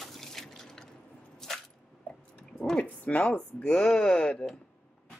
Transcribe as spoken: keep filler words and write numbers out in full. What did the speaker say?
Ooh, it smells good.